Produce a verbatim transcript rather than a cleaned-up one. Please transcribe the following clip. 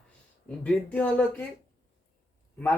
বৃদ্ধি হলো কি?